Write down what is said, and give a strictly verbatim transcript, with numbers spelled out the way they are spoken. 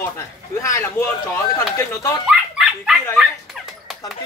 Một này, thứ hai là mua con chó cái thần kinh nó tốt thì khi đấy thần kinh.